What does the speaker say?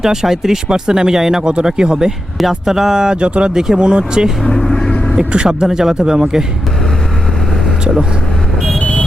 37%, আমি জানি না কতটা কি হবে। রাস্তাটা যতটা দেখে মনে হচ্ছে একটু সাবধানে চালাতে হবে আমাকে। চলো।